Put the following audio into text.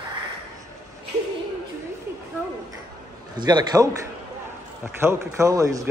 He's got a Coke. A Coca-Cola he's got.